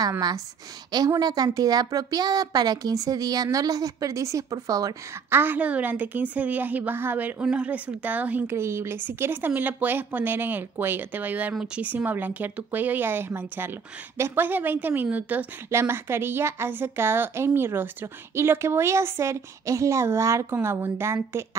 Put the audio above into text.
Más. Es una cantidad apropiada para 15 días. No las desperdicies, por favor. Hazlo durante 15 días y vas a ver unos resultados increíbles. Si quieres también la puedes poner en el cuello. Te va a ayudar muchísimo a blanquear tu cuello y a desmancharlo. Después de 20 minutos, la mascarilla ha secado en mi rostro y lo que voy a hacer es lavar con abundante